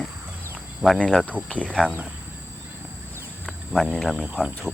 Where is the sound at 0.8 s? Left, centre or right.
Centre.